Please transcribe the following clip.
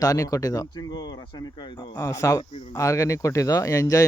Tonic ಕೊಟ್ಟಿದ್ದು. Drenching ರಾಸಾಯನಿಕ ಇದು. ಆರ್ಗಾನಿಕ್ ಕೊಟ್ಟಿದ್ದು. ಎಂಜಾಯ್.